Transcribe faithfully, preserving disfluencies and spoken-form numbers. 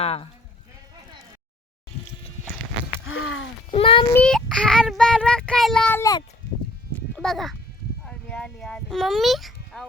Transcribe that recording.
Mummy हरभरा खायला आल्यात बघा. आली आली आली. मम्मी.